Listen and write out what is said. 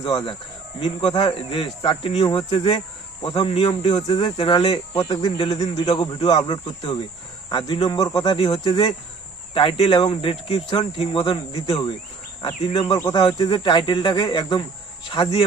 যাওয়া যাক। মেন কথা যে চারটি নিয়ম হচ্ছে যে, প্রথম নিয়মটি হচ্ছে যে চ্যানেলে প্রত্যেকদিন ডেলি দিন দুইটা করে ভিডিও আপলোড করতে হবে। আর 2 নম্বর কথাটি হচ্ছে যে টাইটেল এবং ডেসক্রিপশন ঠিক মতন দিতে হবে। আর 3 নম্বর কথা হচ্ছে যে টাইটেলটাকে একদম সাজিয়ে।